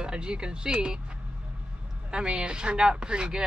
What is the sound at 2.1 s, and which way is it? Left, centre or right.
Speech, centre.